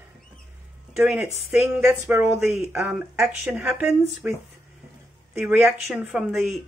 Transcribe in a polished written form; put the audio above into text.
Doing its thing. That's where all the action happens with the reaction from the